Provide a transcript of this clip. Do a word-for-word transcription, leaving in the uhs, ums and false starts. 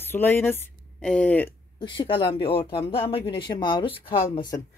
Sulayınız. Ee, ışık alan bir ortamda ama güneşe maruz kalmasın.